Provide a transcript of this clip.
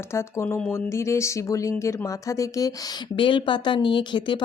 অর্থাৎ কোনো মন্দিরে শিবলিঙ্গের মাথা থেকে বেলপাতা নিয়ে খেতে।